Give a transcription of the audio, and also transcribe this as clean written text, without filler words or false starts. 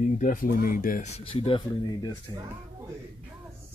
You definitely need this. She definitely need this team.